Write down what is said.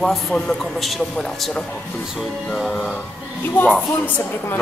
Waffle con lo sciroppo d'acero. Ho preso i waffle, sempre come